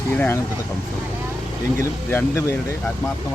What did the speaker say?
ഷീനയാണ് ഇവിടുത്തെ കൗൺസിലർ. എങ്കിലും രണ്ടുപേരുടെ ആത്മാർത്ഥമായ.